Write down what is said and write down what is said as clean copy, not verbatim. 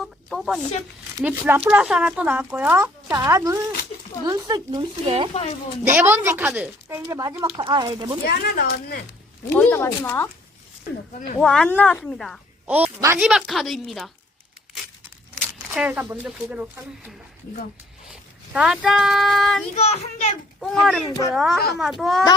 또 번. 라프라스 하나 또 나왔고요. 자, 눈쓰게. 네 번째 카드. 자, 이제 마지막, 아, 네 번째. 얘 하나 나왔네. 거의 다 마지막. 오, 안 나왔습니다. 마지막 카드입니다. 제가 일단 먼저 보도록 하겠습니다. 이거. 자, 짠! 이거 한 개. 꽁얼음이고요. 하마도.